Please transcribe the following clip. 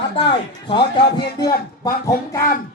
ได้สจเพียงเดือนปฐมการ